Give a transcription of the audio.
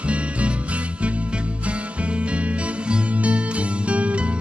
(no speech)